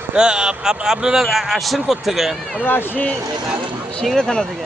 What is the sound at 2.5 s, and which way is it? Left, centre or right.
Speech, left.